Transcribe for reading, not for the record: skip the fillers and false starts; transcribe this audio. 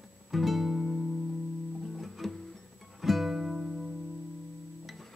(no speech)